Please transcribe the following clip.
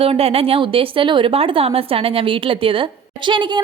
അതുകൊണ്ട് തന്നെ ഞാൻ ഉദ്ദേശിച്ചതിൽ ഒരുപാട് താമസിച്ചാണ് ഞാൻ വീട്ടിലെത്തിയത്. പക്ഷേ എനിക്കിങ്ങനെ